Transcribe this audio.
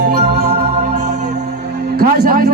Kayseri.